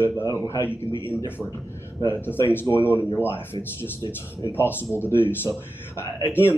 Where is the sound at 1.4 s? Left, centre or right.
Centre.